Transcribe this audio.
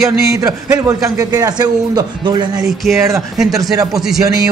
Nitro, el volcán que queda segundo, doblan a la izquierda, en tercera posición.